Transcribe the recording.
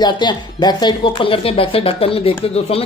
जाते हैं। Back side को ओपन करते हैं, बैक साइड ढक्कन में देखते हैं दोस्तों हमें।